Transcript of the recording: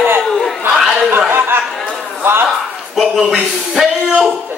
I didn't write it. But when we fail